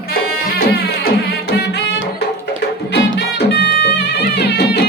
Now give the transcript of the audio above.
(no speech)